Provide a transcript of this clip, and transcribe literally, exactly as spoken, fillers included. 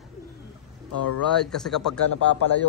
Alright, kasi kapag ka napapalayo,